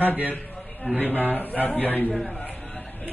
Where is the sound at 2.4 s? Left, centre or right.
Left.